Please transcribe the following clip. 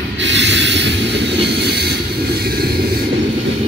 (no speech)